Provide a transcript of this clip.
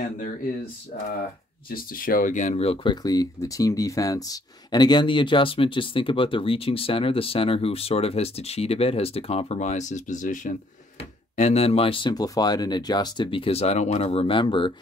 And there is, just to show again real quickly, the team defense. And again, the adjustment, just think about the reaching center, the center who sort of has to cheat a bit, has to compromise his position. And then my simplified and adjusted, because I don't want to remember.